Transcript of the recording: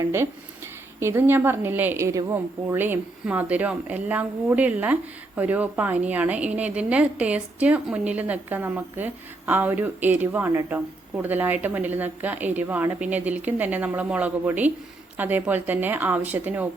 ഇതും ഞാൻ പറഞ്ഞില്ലേ, എരിവും പുളിയും മധുരവും എല്ലാം കൂടിയുള്ള ഒരു പാനിയാണ്. ഇനി ഇതിന്റെ ടേസ്റ്റ് മുന്നിൽ നിൽക്കുക നമുക്ക് ആ ഒരു എരിവാണ് കേട്ടോ. കൂടുതലായിട്ട് മുന്നിൽ നിൽക്കുക എരിവാണ്. പിന്നെ ഇതിലേക്കും തന്നെ നമ്മൾ മുളക് പൊടി, അതേപോലെ തന്നെ ആവശ്യത്തിന്.